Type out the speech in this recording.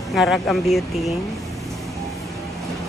Ngarag ang beauty.